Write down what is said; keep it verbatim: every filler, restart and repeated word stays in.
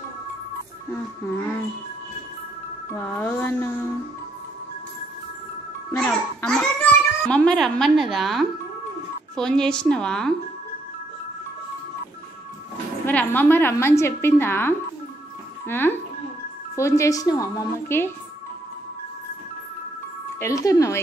ఆహా. వావ్ అను. మరి అమ్మ అమ్మమ్మ రమ్మన్నదా? ఫోన్ చేసినావా? మరి అమ్మమ్మ రమ్మని చెప్పిందా? ఆ? ఫోన్ చేసినావా అమ్మమ్మకి? వెళ్తున్నావా?